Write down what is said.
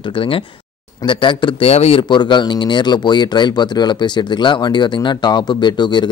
இருக்குதுங்க. இந்த டிராக்டர் தேவை இருப்பவர்கள் நீங்கள் நேரில் போய் ட்ரையல் பார்த்துட்டு வேலை பேசி எடுத்துக்கலாம். வண்டி பார்த்தீங்கன்னா டாப்பு பெட்டுக்கு இருக்குது.